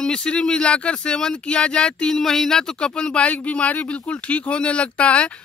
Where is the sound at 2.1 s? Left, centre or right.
Centre.